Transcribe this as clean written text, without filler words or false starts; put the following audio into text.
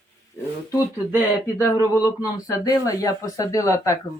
Тут, де під агроволокном садила, я посадила так.